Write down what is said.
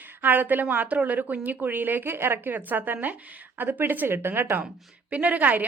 ആഴത്തിൽ മാത്രമുള്ളൊരു കുഞ്ഞു കുഴിയിലേക്ക് ഇറക്കി വെച്ചാൽ തന്നെ അത് പിടിച്ച് കിട്ടും കേട്ടോ. പിന്നെ ഒരു കാര്യം.